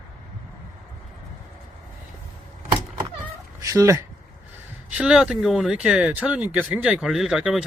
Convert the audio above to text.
실내 같은 경우는 이렇게 차주님께서 굉장히 관리를 깔끔하게.